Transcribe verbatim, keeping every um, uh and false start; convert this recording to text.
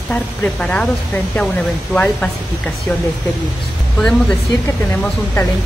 Estar preparados frente a una eventual masificación de este virus. Podemos decir que tenemos un talento.